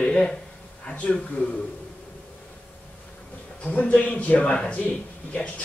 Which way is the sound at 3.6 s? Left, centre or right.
Left.